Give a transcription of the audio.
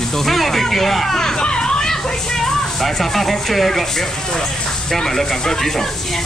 没有朋友啊！来，300块最后一个，没有多了，要买的赶快举手。